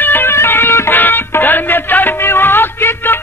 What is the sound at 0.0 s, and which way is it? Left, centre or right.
Music, left.